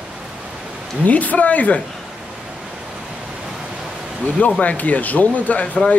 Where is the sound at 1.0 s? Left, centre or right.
Left.